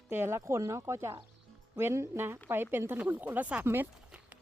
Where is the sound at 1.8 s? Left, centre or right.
Right.